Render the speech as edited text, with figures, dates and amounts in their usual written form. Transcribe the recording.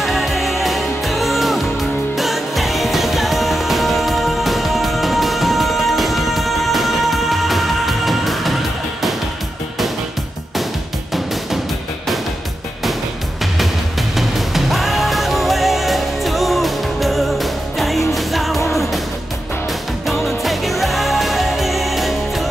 Into the danger zone. Highway to the danger zone. I'm gonna take it right into.